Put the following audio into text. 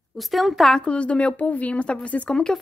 Os tentáculos do meu polvinho, mostrar pra vocês como que eu